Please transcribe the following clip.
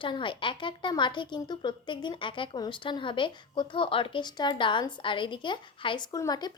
হয়। এক একটা মাঠে কিন্তু প্রত্যেক দিন এক এক অনুষ্ঠান হবে, কোথাও অর্কেস্ট্রা, ডান্স, আর এদিকে হাই স্কুল মাঠে।